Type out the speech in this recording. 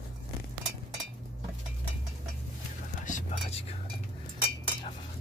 심바가 지금.